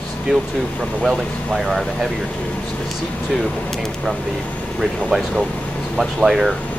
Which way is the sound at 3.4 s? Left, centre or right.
Centre.